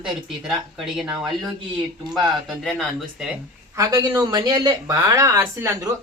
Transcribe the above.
ಇರುತ್ತೆ. ಈ ತರ ಕಡೆಗೆ ನಾವು ಅಲ್ಲಿ ಹೋಗಿ ತುಂಬಾ ತೊಂದರೆಯನ್ನ ಅನುಭವಿಸ್ತೇವೆ. ಹಾಗಾಗಿ ನಾವು ಮನೆಯಲ್ಲೇ ಬಹಳ ಆರ್ಸಿಲ್ಲ ಅಂದ್ರು.